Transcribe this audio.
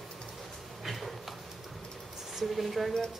So we're going to drag that.